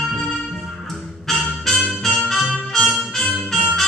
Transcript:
(no speech)